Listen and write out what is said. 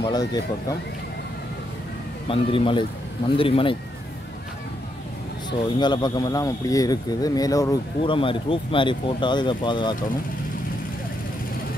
வலது கை பக்கம் மந்திரிமனை. ஸோ இங்கால பக்கமெல்லாம் அப்படியே இருக்குது. மேலே ஒரு கூரை மாதிரி ரூஃப் மாதிரி போட்டாவது இதை பாதுகாக்கணும்.